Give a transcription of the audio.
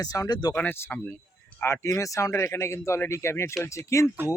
সাউন্ডের দোকানের সামনে। আর টিএমএস সাউন্ডের এখানে কিন্তু অলরেডি ক্যাবিনেট চলছে, কিন্তু।